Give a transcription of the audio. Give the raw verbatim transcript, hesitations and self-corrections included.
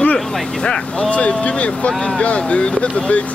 Yeah. I'm saying, give me a fucking gun, dude. That's a big.